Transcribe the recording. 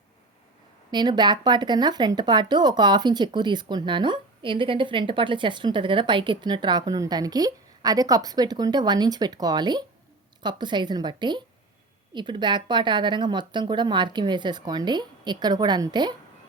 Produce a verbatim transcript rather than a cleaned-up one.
నేను back part కన్నా front part ఒక హాఫ్ ఇంచ్ ఎక్కువ తీసుకుంటున్నాను. ఎందుకంటే ఫ్రంట్ పార్ట్లో చెస్ట్ ఉంటుంది కదా, పైకి ఎత్తినట్టు రాకుండా ఉండటానికి. అదే కప్స్ పెట్టుకుంటే వన్ ఇంచ్ పెట్టుకోవాలి కప్పు సైజుని బట్టి. ఇప్పుడు బ్యాక్ పార్ట్ ఆధారంగా మొత్తం కూడా మార్కింగ్ వేసేసుకోండి. ఇక్కడ కూడా అంతే.